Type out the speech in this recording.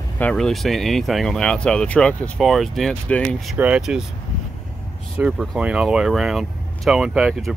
Not really seeing anything on the outside of the truck as far as dents, dings, scratches. Super clean all the way around. Towing package, of